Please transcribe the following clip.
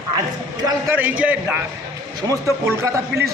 আজকালকার এই যে সমস্ত কলকাতা পুলিশ।